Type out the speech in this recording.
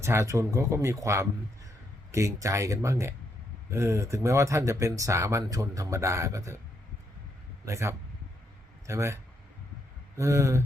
ชาชนเขาก็มีความ เกรงใจกันบ้างเนี่ย ถึงแม้ว่าท่านจะเป็นสามัญชนธรรมดาก็เถอะ นะครับ ใช่ไหม